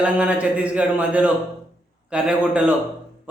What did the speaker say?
తెలంగాణ ఛత్తీస్గఢ్ మధ్యలో కర్రెగుట్టలో.